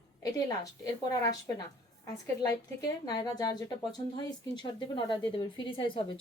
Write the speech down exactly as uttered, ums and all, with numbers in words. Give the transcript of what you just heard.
এটাই লাস্ট, এরপর আর আসবে না। আজকের লাইভ থেকে নায়রা যার যেটা পছন্দ হয় স্ক্রিনশট দেবেন, অর্ডার দিয়ে দেবেন। ফ্রি সাইজ হবে।